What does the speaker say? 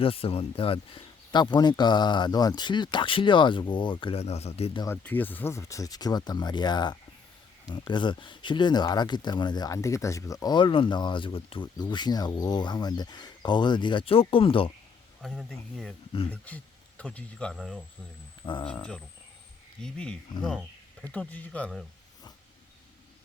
그랬으면 내가 딱 보니까 너한테 딱 실려가지고 그래 나서 내가 뒤에서 서서 지켜봤단 말이야. 그래서 실려 있는 거 알았기 때문에 내가 안 되겠다 싶어서 얼른 나와가지고 누구시냐고 한 건데 거기서 네가 조금 더 아니 근데 이게 뱉이 터지지가 않아요, 선생님. 진짜로. 입이 그냥 뱉어지지가 않아요.